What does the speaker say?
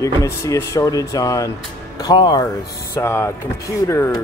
You're going to see a shortage on cars, computers.